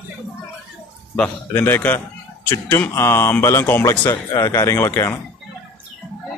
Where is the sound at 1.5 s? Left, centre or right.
Left.